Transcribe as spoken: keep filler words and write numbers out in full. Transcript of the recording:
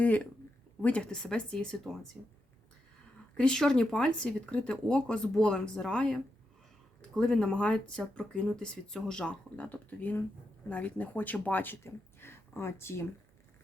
Витягти себе з цієї ситуації. Крізь чорні пальці відкрите око з болем взирає, коли він намагається прокинутись від цього жаху. Да? Тобто він навіть не хоче бачити а, ті.